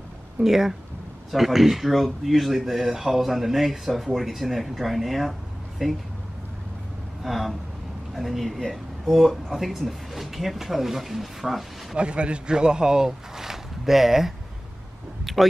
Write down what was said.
Yeah. So if I just drill, usually the hole's underneath, so if water gets in there, it can drain out, I think. And then you, yeah. Or I think it's in the camper trailer is like in the front. Like if I just drill a hole there. Oh,